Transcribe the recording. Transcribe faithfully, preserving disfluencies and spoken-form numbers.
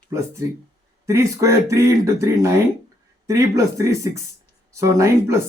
Plus three. Three square, three into three nine, three plus three six. So nine plus.